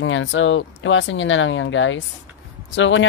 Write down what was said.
Yun. So, iwasan nyo na lang yun, guys. So, kung